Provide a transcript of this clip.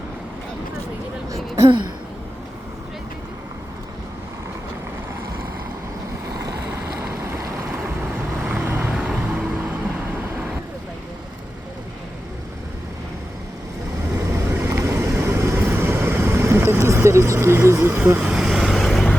Такі старички їздять по.